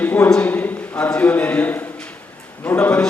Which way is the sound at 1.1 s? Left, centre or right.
Left.